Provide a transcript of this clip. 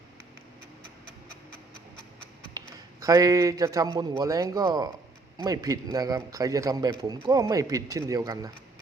ใครจะทำบนหัวแรงก็ไม่ผิดนะครับ ใครจะทำแบบผมก็ไม่ผิดเช่นเดียวกันนะ